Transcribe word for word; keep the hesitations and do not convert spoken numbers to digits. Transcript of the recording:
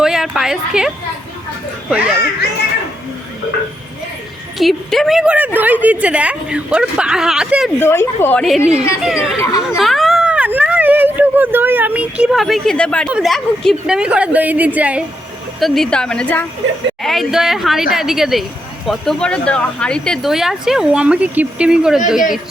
দই আর পায়েস খেয়ে হয়ে যাবে। কিপটেমি করে দই দিচ্ছে দেখ, ওর হাতে দই পড়েনি। না, এইটুকু দই আমি কিভাবে খেতে পারি? দেখো কিপটেমি করে দই দিচ্ছে। তো দিতে হবে না, যা। এই দইয়ের হাঁড়িটা এদিকে দেই, কত বড় হাঁড়িতে দই আছে, ও আমাকে কিপটেমি করে দই দিচ্ছে।